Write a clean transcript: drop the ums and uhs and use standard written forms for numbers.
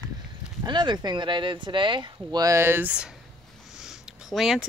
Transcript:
Another thing that I did today was plant.